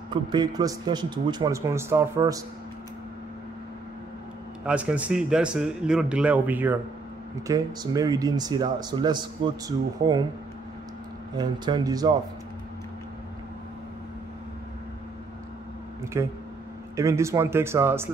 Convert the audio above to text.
Pay close attention to which one is going to start first. As you can see, there's a little delay over here. Okay, so maybe you didn't see that. So let's go to home and turn this off. Okay, even this one takes a